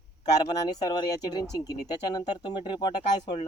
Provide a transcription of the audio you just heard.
Carbon आणि server याची drenching केली. त्याच्यानंतर तुम्ही ड्रिप वॉटर काय सोडलं?